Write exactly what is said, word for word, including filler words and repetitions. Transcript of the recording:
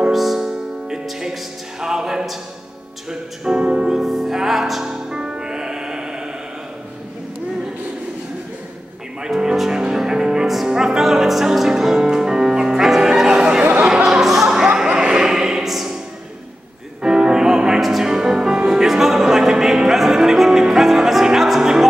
Course, it takes talent to do that well. He might be a champion of heavyweights, or a fellow that sells you glue, or president of the United States. That'd be all right, too. His mother would like him being president, but he wouldn't be president unless he absolutely